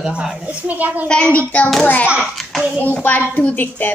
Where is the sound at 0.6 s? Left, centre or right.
Right.